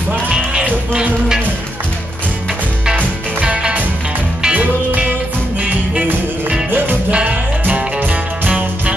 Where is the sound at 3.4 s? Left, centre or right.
Right.